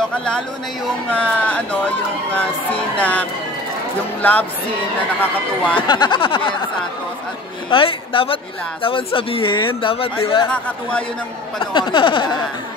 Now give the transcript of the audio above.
Lalo na yung scene na yung love scene na nakakatuwa ni Yen Santos at ni Ay, dapat ni Lassie. Dapat sabihin, dapat, di ba? Nakakatuwa yun ang panoorin nila.